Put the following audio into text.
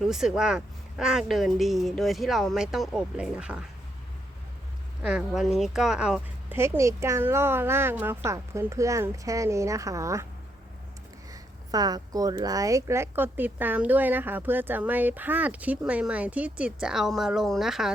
รู้สึกว่ารากเดินดีโดยที่เราไม่ต้องอบเลยนะคะ วันนี้ก็เอาเทคนิคการล่อรากมาฝากเพื่อนๆแค่นี้นะคะ ฝากกดไลค์และกดติดตามด้วยนะคะ เพื่อจะไม่พลาดคลิปใหม่ๆ ที่จิตจะเอามาลงนะคะ